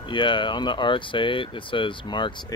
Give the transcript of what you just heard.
Yeah, on the RX-8, it says Marks